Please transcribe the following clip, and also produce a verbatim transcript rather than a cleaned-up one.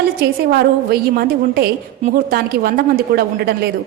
చేసేవారు వెయ్యి మంది ఉంటే ముహూర్తానికి వంద మంది కూడా ఉండడం లేదు.